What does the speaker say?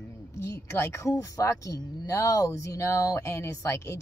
You, like, who fucking knows, you know? And it's like, it